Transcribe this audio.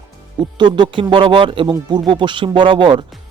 উত্তর দক্ষিণ বরাবর এবং পূর্ব পশ্চিম বরাবর।